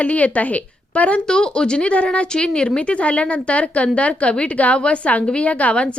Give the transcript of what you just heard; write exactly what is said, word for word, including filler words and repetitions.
येत आहे. परंतु उजनी धरणाची निर्मिती झाल्यानंतर कंदर, कविटगाव व सांगवी या गावांचा.